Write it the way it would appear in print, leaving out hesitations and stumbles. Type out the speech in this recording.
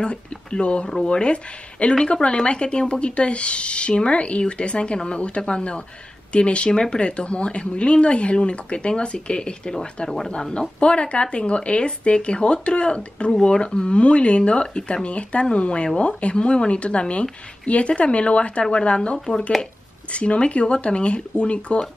Los rubores. El único problema es que tiene un poquito de shimmer y ustedes saben que no me gusta cuando tiene shimmer, pero de todos modos es muy lindo y es el único que tengo, así que este lo voy a estar guardando. Por acá tengo este, que es otro rubor muy lindo y también está nuevo, es muy bonito también. Y este también lo voy a estar guardando porque, si no me equivoco, también es el único.